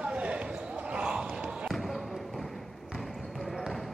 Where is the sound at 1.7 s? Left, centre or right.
Centre.